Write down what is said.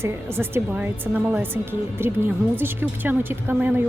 Застібається на малесенькі дрібні гудзички, обтянуті тканиною.